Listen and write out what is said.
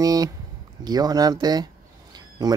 Guión arte. Número.